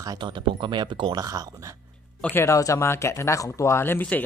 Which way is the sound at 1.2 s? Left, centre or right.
Right.